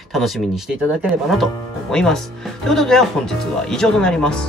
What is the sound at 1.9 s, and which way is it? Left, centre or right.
Speech, centre.